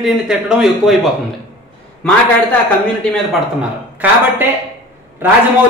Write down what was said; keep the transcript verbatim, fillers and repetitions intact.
తిట్టడం ఎక్కువైపోతుంది. మాట్లాడితే ఆ కమ్యూనిటీ మీద పడుతున్నారు. కాబట్టే రాజమౌళి.